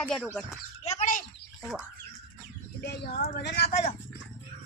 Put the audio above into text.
બે ટોકર. બે પડે. વાહ. બે જો બધા નાખો દો.